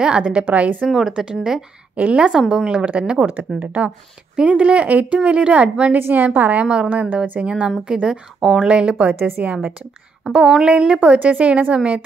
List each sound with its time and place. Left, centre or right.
0.0 s a woman's voice: right
0.5 s speech: right
0.8 s a woman's voice: centre
2.0 s a woman's voice: right
2.8 s a woman's voice: right
5.9 s a woman's voice: right
6.2 s speech: right
6.6 s a woman's voice: right
6.9 s a woman's voice: right; by 8.5 s centre
8.5 s a woman's voice: right
10.2 s a sound: centre
10.6 s a woman's voice: centre